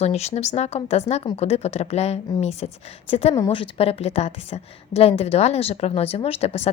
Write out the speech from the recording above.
Сонячним знаком та знаком, куди потрапляє місяць. Ці теми можуть переплітатися. Для індивідуальних же прогнозів можете писати.